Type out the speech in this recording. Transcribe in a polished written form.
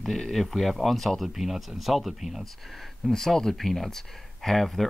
If we have unsalted peanuts and salted peanuts, then the salted peanuts have their